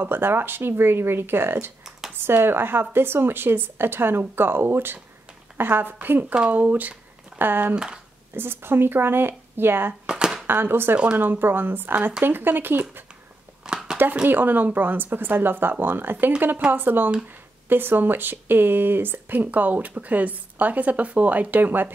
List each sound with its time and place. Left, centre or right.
0.0 s a woman's voice: right
7.7 s speech: centre
8.4 s a woman's voice: right
10.0 s a sound: centre
10.4 s a woman's voice: right
13.7 s a sound: centre
14.2 s a woman's voice: right